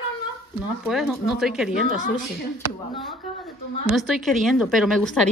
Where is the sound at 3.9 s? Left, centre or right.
Centre.